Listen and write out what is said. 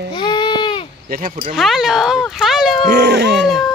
Hello, hello.